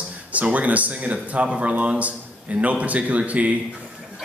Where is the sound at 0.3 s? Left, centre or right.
Right.